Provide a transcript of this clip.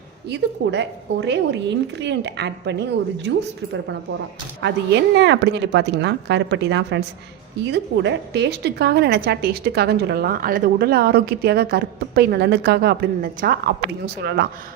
இது கூட ஒரே ஒரு இன்க்ரீடியன்ட் ஆட் பண்ணி ஒரு ஜூஸ் ப்ரிப்பேர் பண்ண போகிறோம். அது என்ன அப்படின்னு சொல்லி பார்த்தீங்கன்னா கருப்பட்டி தான் ஃப்ரெண்ட்ஸ். இது கூட டேஸ்ட்டுக்காக நினச்சா டேஸ்ட்டுக்காகன்னு சொல்லலாம், அல்லது உடல் ஆரோக்கியத்துக்காக கர்ப்பப்பை நலனுக்காக அப்படின்னு நினச்சா அப்படியும் சொல்லலாம்.